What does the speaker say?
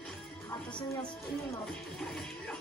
Ah, das sind ja Streamer.